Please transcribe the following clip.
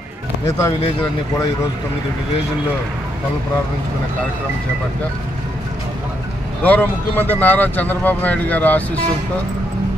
మిగతా విలేజ్లన్నీ కూడా ఈరోజు 9 విలేజ్ల్లో పనులు ప్రారంభించుకునే కార్యక్రమం చేపట్టారు. గౌరవ ముఖ్యమంత్రి నారా చంద్రబాబు నాయుడు గారి ఆశీస్సులతో